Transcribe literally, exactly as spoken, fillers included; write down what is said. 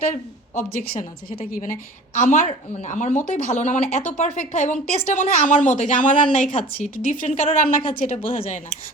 Objection আছে, সেটা কি মানে আমার মানে আমার মতোই ভালো না, মানে এত পারফেক্ট হয় এবং টেস্টটা মনে হয় আমার মতোই, যে আমার রান্নাই খাচ্ছি, একটু ডিফারেন্ট কারো রান্না খাচ্ছি এটা বোঝা যায় না।